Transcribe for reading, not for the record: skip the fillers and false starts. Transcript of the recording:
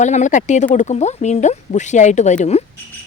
നമ്മൾ കട്ട് ചെയ്ത് കൊടുക്കുമ്പോൾ വീണ്ടും ബുഷിയായിട്ട് വരും.